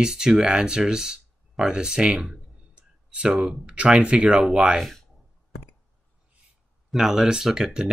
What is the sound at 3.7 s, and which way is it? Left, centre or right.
Speech, right.